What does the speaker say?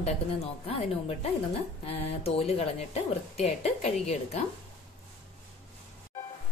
ഉണ്ടാക്കുന്നത് നോക്കാം. അതിന് മുമ്പിട്ട് ഇതൊന്ന് തോല് കളഞ്ഞിട്ട് വൃത്തിയായിട്ട് കഴുകിയെടുക്കാം.